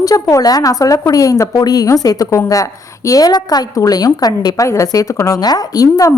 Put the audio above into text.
கொஞ்சம் போல் நான் சொல்லக்கூடிய இந்த பொடியையும் சேர்த்துக்கோங்க. ஏலக்காய் தூளையும் கண்டிப்பாக இதில் சேர்த்துக்கணுங்க. இந்த